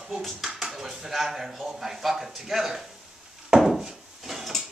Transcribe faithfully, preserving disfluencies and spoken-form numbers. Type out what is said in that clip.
Hoops that would fit on there and hold my bucket together.